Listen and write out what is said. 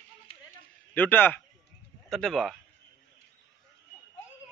দেউতা তাতে বা।